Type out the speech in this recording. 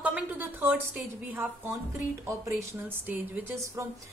Coming to the third stage, we have concrete operational stage, which is from